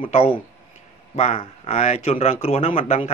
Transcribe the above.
ម៉ូតូបាទហើយជនរងគ្រោះហ្នឹងមិនដឹងថា។